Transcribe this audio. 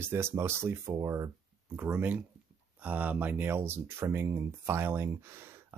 This mostly for grooming my nails and trimming and filing.